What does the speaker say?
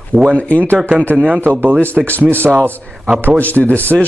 When intercontinental ballistic missiles approach the